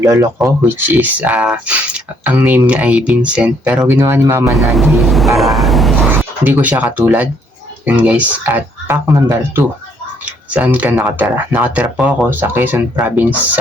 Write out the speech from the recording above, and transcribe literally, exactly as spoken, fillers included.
Lolo ko, which is uh, ang name niya ay Vincent. Pero ginawa ni Mama na Jane para hindi ko siya katulad. Yan guys. At fact number two. Saan ka nakatira? Nakatira po ako sa Quezon Province.